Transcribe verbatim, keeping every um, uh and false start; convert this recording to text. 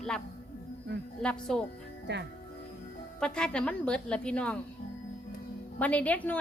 รับ อืม รับโศก จ้ะ ประทัดน่ะมันเบิดละพี่น้องมันในเด็กน้อย